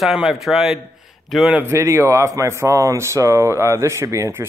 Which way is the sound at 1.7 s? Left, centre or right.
Right.